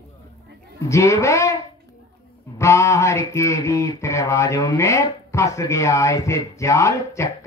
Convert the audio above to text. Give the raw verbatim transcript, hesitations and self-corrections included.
जीव बाहर के रीत रिवाजों में फंस गया, ऐसे जाल चक्कर।